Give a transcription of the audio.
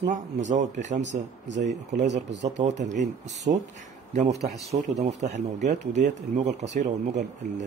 مزود بخمسة زي equalizer بالظبط، هو تنغيم الصوت. ده مفتاح الصوت وده مفتاح الموجات، وديت الموجة القصيرة والموجة.